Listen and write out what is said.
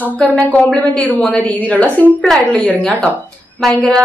ചോക്കറിനെ complement ചെയ്ത് പോകുന്ന രീതിയിലുള്ള സിമ്പിൾ ആയിട്ടുള്ള ഇയറിംഗ് കേട്ടോ. ഭയങ്കര